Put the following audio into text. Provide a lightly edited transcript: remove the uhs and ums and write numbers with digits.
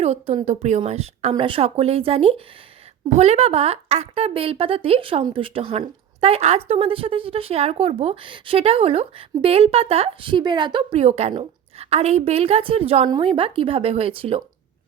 অত্যন্ত প্রিয় মাস। আমরা সকলেই জানি ভোলে বাবা একটা বেলপাতাতেই সন্তুষ্ট হন। তাই আজ তোমাদের সাথে যেটা শেয়ার করব সেটা হলো বেলপাতা শিবের এত প্রিয় কেন, আর এই বেলগাছের জন্মই বা কীভাবে হয়েছিল।